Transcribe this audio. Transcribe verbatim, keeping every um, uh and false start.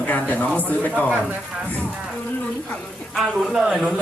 กันแต่น้องซื้อไปก่อน ลุ้นลุ้นค่ะลุ้น อ่ะลุ้นเลยลุ้น